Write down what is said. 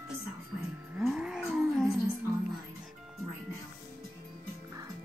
The South Way. Call or visit us online right now.